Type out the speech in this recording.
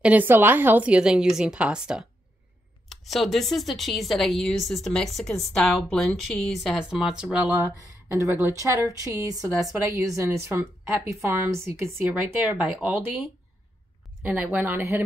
And it's a lot healthier than using pasta. So this is the cheese that I use. It's the Mexican style blend cheese. It has the mozzarella and the regular cheddar cheese. So that's what I use, and it's from Happy Farms. You can see it right there by Aldi. And I went on ahead and